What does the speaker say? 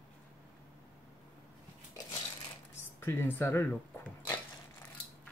불린 쌀을 넣고.